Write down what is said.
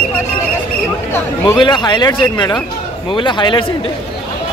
మూవీలో హైలైట్స్ ఏంటి మేడం? మూవీలో హైలైట్స్ ఏంటి?